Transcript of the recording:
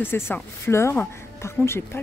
C'est ça, fleurs. Par contre, j'ai pas